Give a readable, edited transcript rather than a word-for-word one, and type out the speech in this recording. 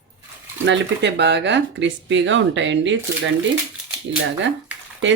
నలిపితే బాగా క్రిస్పీగా ఉంటాయండి. చూడండి ఇలాగా.